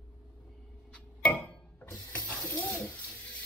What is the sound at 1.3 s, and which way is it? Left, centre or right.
Tick-tock, left.